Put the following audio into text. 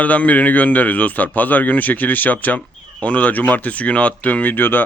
Bunlardan birini göndeririz dostlar. Pazar günü çekiliş yapacağım. Onu da cumartesi günü attığım videoda.